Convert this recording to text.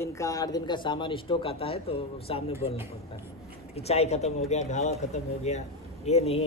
दिन का 8 दिन का सामान स्टॉक आता है तो सामने बोलना पड़ता है कि चाय खत्म हो गया, घावा खत्म हो गया, ये नहीं है।